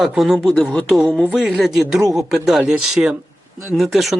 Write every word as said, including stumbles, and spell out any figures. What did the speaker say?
Так, воно буде в готовому вигляді. Другу педаль я ще не те, що